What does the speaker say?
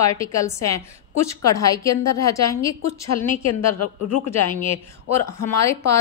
Particles हैं कुछ कढ़ाई के अंदर रह जाएंगे, कुछ छलनी के अंदर रुक जाएंगे और हमारे पास।